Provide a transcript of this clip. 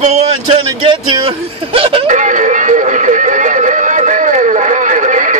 One trying to get you.